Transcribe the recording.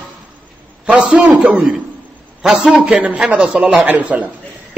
Rasuulka uu yidhi, rasuulkeenna Maxameda sala allahu calayh wasalam.